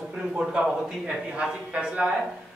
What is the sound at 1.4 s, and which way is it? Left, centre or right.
Speech, centre.